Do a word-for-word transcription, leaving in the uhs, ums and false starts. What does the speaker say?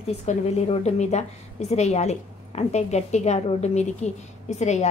తీసుకొని వెళ్ళి రోడ్డు మీద విసిరేయాలి. అంటే గట్టిగా రోడ్డు మీదికి విసిరేయాలి.